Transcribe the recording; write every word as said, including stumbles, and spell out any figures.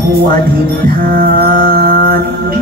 ทั่วถิ่นฐาน